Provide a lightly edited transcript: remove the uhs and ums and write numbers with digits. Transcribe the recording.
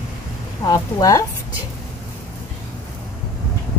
Top left.